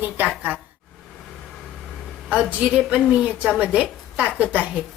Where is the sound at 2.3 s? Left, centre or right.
Right.